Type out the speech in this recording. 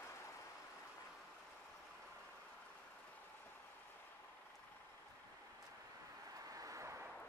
(no speech)